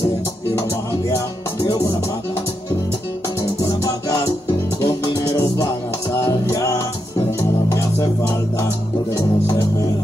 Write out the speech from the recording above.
Y vamos a janguear, jangueo con la paca, jangueo con la paca, con dinero para gastar ya, pero nada me hace falta, porque todo se me da.